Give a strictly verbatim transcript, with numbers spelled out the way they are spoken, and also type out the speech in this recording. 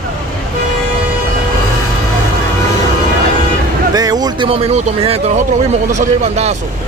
De último minuto, mi gente. Nosotros vimos cuando salió el bandazo.